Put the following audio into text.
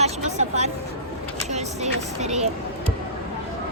Saçma sapan. Şöyle size göstereyim.